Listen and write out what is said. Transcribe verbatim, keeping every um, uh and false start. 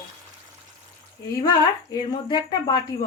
এইবার এর মধ্যে একটা বাটি।